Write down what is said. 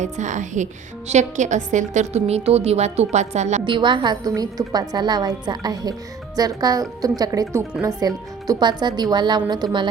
आहे. शक्य असेल तर तुम्ही तो दिवा तुपाचा दिवा हा तुम्ही तुपाचा लावायचा आहे. जर का तुमच्याकडे तूप नसेल, तुपाचा दिवा लावणं तुम्हाला.